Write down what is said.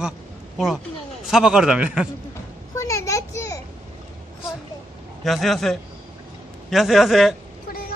ほら、さばかれたみたいな。骨熱。やせやせ。やせやせ。これ。